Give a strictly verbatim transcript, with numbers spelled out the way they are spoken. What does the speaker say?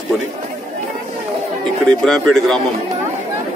ఇక్కడ ఇబ్రాహీంపేట గ్రామం.